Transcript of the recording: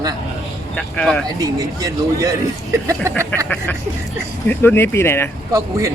อ่ะ จะเออ บอกไอ้ดิ่งไอ้เคียรู้เยอะดิ รุ่นนี้ปีไหนนะ ก็กูเห็น